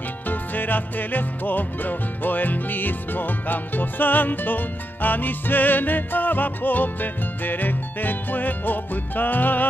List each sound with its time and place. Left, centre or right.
0.3 s music: left